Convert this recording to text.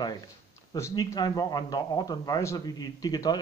Steigt. Das liegt einfach an der Art und Weise, wie die Digital.